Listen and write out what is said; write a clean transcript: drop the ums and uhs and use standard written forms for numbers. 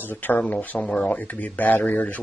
Terminal somewhere. It could be a battery or just